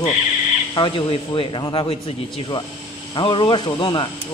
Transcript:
后它就会复位，然后它会自己计数。然后如果手动呢？